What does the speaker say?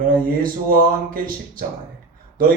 그러나 예수와 함께 십자가에.